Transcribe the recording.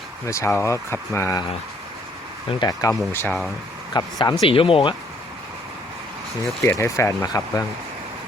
เมื่อเช้าก็ขับมา ตั้งแต่9โมงเช้าขับ 3-4 ชั่วโมงอะ นี่ก็เปลี่ยนให้แฟนมาขับบ้าง